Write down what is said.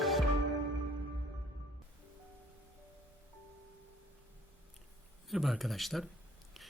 Merhaba arkadaşlar.